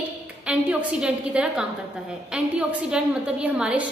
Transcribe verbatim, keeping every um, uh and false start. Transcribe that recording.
Antioxidant की तरह काम करता है। एंटीऑक्सीडेंट मतलब ये हमारे